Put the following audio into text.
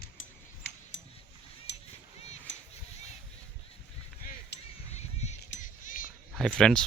Hi friends,